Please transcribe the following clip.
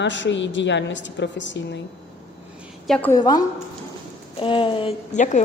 Нашої діяльності професійної. Дякую вам. Дякую.